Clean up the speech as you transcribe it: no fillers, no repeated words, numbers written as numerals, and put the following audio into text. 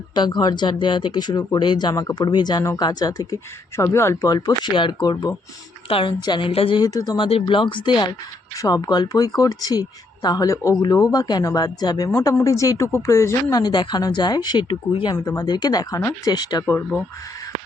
ঘর ঝাড় দেওয়া থেকে শুরু করে জামা কাপড় ভেজানো, কাচা থেকে সবই অল্প অল্প শেয়ার করব। কারণ চ্যানেলটা যেহেতু তোমাদের ব্লগস দেওয়ার, সব গল্পই করছি, তাহলে ওগুলোও বা কেন বাদ যাবে? মোটামুটি যেইটুকু প্রয়োজন মানে দেখানো যায় সেটুকুই আমি তোমাদেরকে দেখানোর চেষ্টা করব।